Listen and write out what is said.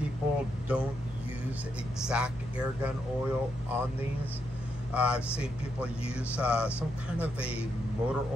People don't use exact airgun oil on these. I've seen people use some kind of a motor